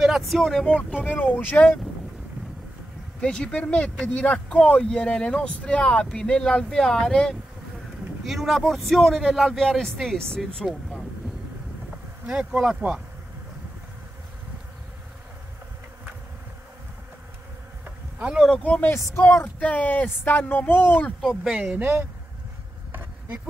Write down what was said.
Operazione molto veloce che ci permette di raccogliere le nostre api nell'alveare, in una porzione dell'alveare stesso, insomma. Eccola qua. Allora, come scorte stanno molto bene e